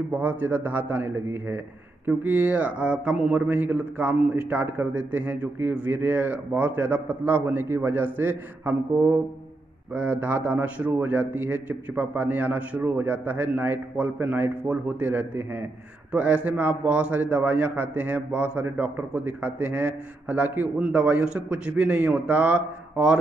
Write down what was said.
बहुत ज़्यादा धात आने लगी है, क्योंकि कम उम्र में ही गलत काम स्टार्ट कर देते हैं, जो कि वीर्य बहुत ज़्यादा पतला होने की वजह से हमको धात आना शुरू हो जाती है, चिपचिपा पानी आना शुरू हो जाता है, नाइट फॉल पे नाइट फॉल होते रहते हैं। तो ऐसे में आप बहुत सारी दवाइयाँ खाते हैं, बहुत सारे डॉक्टर को दिखाते हैं, हालांकि उन दवाइयों से कुछ भी नहीं होता। और।